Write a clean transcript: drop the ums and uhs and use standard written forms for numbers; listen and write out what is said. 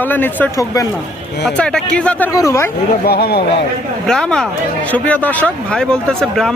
তাহলে নিশ্চয় ঠকবেন না। আচ্ছা, এটা কি জাতের গরু ভাই? এটা ব্রাহ্মা ভাই। ব্রাহ্মা। সুপ্রিয় দর্শক, ভাই বলতেছে ব্রাহ্মা।